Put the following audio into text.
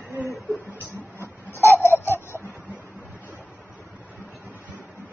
Oh.